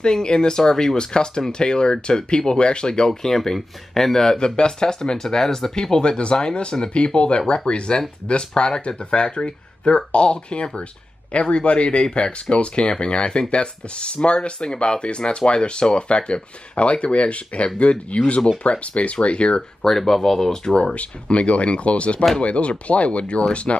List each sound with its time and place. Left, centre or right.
0.0 s speech: left
3.1 s a man's voice: centre
5.8 s speech: left
6.7 s a man's voice: centre
7.2 s speech: left
19.8 s a man's voice: centre
20.9 s speech: left